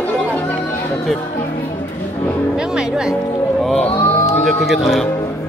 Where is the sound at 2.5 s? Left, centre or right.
Centre.